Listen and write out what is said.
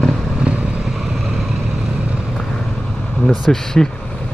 No sushi.